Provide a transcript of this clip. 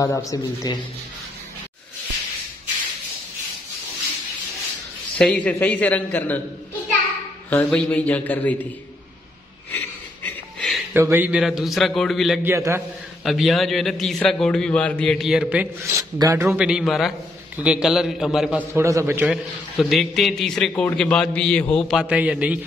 बाद आपसे मिलते हैं। सही से रंग करना। हाँ वही वही जहाँ कर रही थी। तो भाई मेरा दूसरा कोड भी लग गया था, अब यहाँ जो है ना तीसरा कोड भी मार दिया टीयर पे, गार्डरों पे नहीं मारा क्योंकि कलर हमारे पास थोड़ा सा बचा है। तो देखते हैं तीसरे कोड के बाद भी ये हो पाता है या नहीं।